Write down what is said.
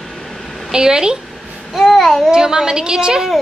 Are you ready? Do you want Mama to get you?